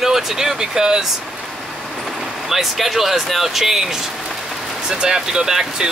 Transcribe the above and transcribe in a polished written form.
Know what to do because my schedule has now changed since I have to go back to